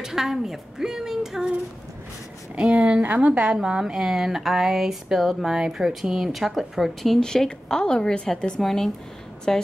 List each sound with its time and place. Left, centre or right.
0.0 s a woman's voice: centre
2.5 s a woman's voice: centre
2.8 s a woman's voice: right; by 9.6 s centre